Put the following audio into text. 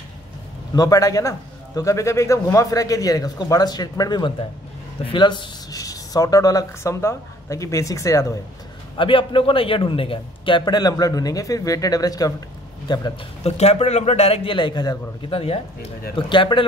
Notepad आ गया ना, तो कभी कभी एकदम घुमा फिरा के दिया रहेगा, उसको बड़ा स्टेटमेंट भी बनता है। तो फिलहाल सॉर्ट आउट वाला सम था ताकि बेसिक से याद होए। अभी अपने को ना ये ढूंढने का है, कैपिटल एम्प्लॉय ढूंढेंगे, फिर weighted average capital. तो capital employ direct दिया 1000 करोड़, कितना दिया है? 1000। तो कैपिटल।